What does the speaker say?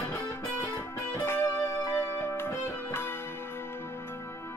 (no speech)